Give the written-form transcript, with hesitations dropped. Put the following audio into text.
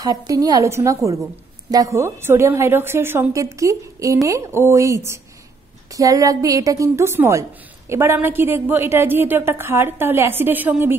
ক্ষারটি নিয়ে আলোচনা করব। দেখো, সোডিয়াম হাইড্রক্সাইড সংকেত কি? NaOH। খেয়াল রাখবে এটা কিন্তু স্মল। এবার আমরা কি দেখব, এটা যেহেতু একটা ক্ষার, তাহলে অ্যাসিডের সঙ্গে